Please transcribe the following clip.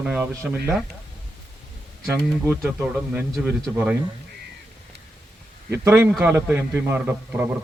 ആവശ്യമില്ല. ചങ്കൂറ്റത്തോടെ നെഞ്ചു വിരിച്ച് പറയും, ഇത്രയും കാലത്തെ എംപിമാരുടെ.